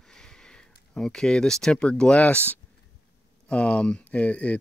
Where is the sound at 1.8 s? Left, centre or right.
Left.